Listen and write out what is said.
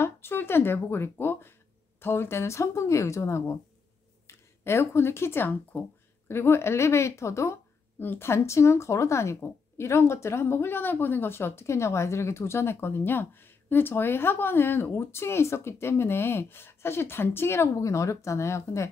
추울 땐 내복을 입고 더울 때는 선풍기에 의존하고 에어컨을 켜지 않고 그리고 엘리베이터도 단층은 걸어 다니고 이런 것들을 한번 훈련해 보는 것이 어떻겠냐고 아이들에게 도전했거든요. 근데 저희 학원은 5층에 있었기 때문에 사실 단층이라고 보기는 어렵잖아요. 근데